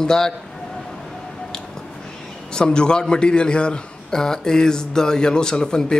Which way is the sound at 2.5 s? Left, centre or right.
Centre.